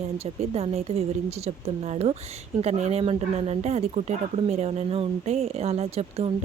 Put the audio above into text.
అని చెప్పి దాన్ని అయితే వివరించి చెప్తున్నాడు. ఇంకా నేనేమంటున్నానంటే అది కుట్టేటప్పుడు మీరు ఎవరైనా ఉంటే అలా చెప్తూ ఉంటే.